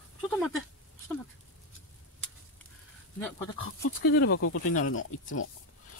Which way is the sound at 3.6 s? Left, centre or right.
Left.